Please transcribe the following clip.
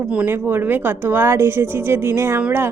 মনে পড়বে কতবার এসেছি যে দিনে আমরা।